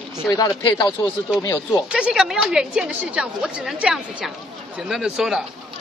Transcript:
所以它的配套措施都没有做。这是一个没有远见的市政府，我只能这样子讲。简单的说了。